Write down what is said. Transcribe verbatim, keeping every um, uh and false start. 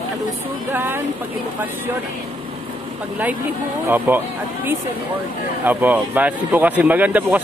Kalusugan, pag-edukasyon, pag-livelihood, Opo. At peace and order. Opo. Basta po kasi maganda po kasi.